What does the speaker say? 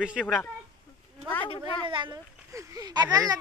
বৃষ্টি সোধা। মই সুধিবই নাজানো। এটা।